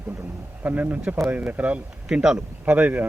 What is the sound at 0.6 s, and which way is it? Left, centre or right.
Speech, right.